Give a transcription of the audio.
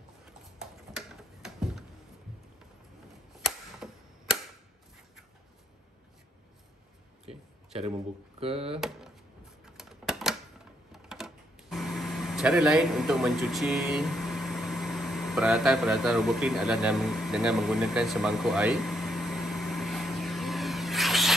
Okay, cara membuka. Cara lain untuk mencuci peralatan-peralatan RoboClean adalah dengan menggunakan semangkuk air.